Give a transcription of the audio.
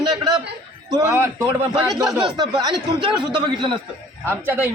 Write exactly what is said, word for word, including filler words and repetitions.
इकडं तोंड तोंड पण पाहत नव्हतो. बघितलंच नसतं आणि तुमच्याकडे सुद्धा बघितलं नसतं. आमच्या तर.